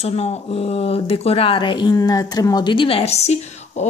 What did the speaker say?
Possono decorare in tre modi diversi.